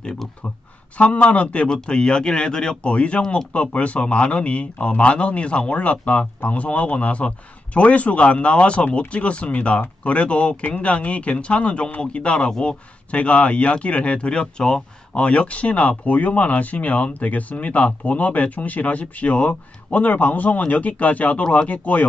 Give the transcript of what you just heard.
때부터 3만원대부터 이야기를 해드렸고, 이 종목도 벌써 만원 이상 올랐다. 방송하고 나서 조회수가 안 나와서 못 찍었습니다. 그래도 굉장히 괜찮은 종목이다라고 제가 이야기를 해드렸죠. 역시나 보유만 하시면 되겠습니다. 본업에 충실하십시오. 오늘 방송은 여기까지 하도록 하겠고요.